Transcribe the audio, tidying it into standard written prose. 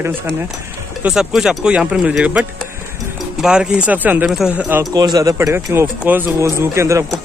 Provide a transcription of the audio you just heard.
Items खाने हैं तो सब कुछ आपको यहाँ पर मिल जाएगा। बट बाहर के हिसाब से अंदर में थोड़ा कॉस्ट ज़्यादा पड़ेगा, क्योंकि ऑफकोर्स वो जू के अंदर आपको।